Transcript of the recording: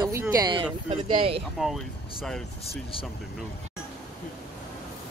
The weekend, for the day. I'm always excited to see something new.